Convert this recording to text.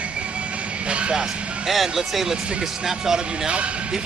And fast. And let's take a snapshot of you now. If